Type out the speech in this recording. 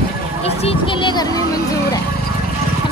इस चीज़ के लिए गर्मी मंजूर है।